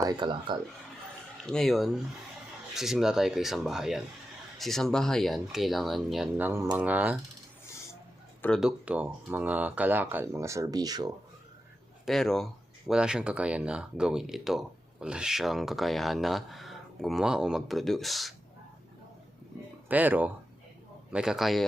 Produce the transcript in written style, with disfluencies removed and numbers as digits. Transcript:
Kalakal. Ngayon, sisimula tayo kay Sambahayan. Si Sambahayan, kailangan niya ng mga produkto, mga kalakal, mga serbisyo. Pero wala siyang kakayahan na gawin ito. Wala siyang kakayahan na gumawa o mag-produce. Pero may kakaya.